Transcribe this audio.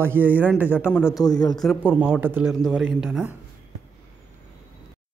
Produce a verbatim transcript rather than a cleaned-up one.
ஆகிய இரண்டு சட்டமன்ற தொகுதிகள் திருப்பூர் மாவட்டத்திலிருந்து வருகின்றன.